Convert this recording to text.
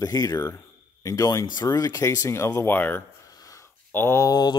the heater and going through the casing of the wire all the